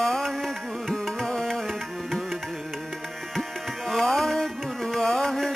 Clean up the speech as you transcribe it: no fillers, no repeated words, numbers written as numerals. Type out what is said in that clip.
Waheguru Waheguru.